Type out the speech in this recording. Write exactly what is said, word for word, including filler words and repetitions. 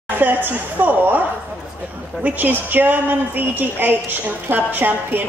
thirty-four, which is German V D H and club champion.